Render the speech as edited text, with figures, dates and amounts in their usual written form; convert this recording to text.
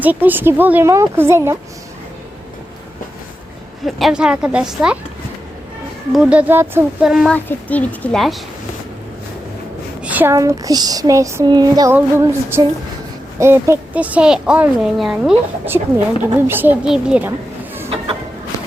Çekmiş gibi oluyorum ama kuzenim. Evet arkadaşlar. Burada da tavukların mahvettiği bitkiler. Şu an kış mevsiminde olduğumuz için pek de şey olmuyor yani. Çıkmıyor gibi bir şey diyebilirim.